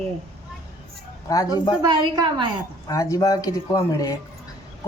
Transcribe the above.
आजी बा तुमचं भारी काम आहे आता. आजी बा किती कॉमेडी आहे.